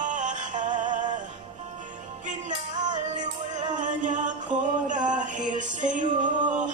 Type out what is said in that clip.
Binaliwala niya ako dahil sa'yo.